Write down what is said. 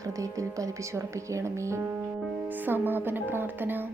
ഹൃദയത്തിൽ പതിപ്പിച്ചുറപ്പിക്കണമേ. സമാപന പ്രാർത്ഥന.